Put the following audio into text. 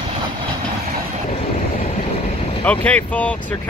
Okay, folks, they're